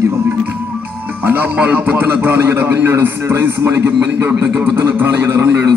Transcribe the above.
അലാമാൾ പുത്തനത്താണിയുടെ winners price മണിക്കും മിൻഡോട്ടേക്ക് പുത്തനത്താണിയുടെ runners.